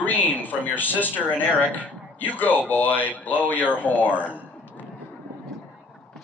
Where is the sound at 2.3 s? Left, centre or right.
Left.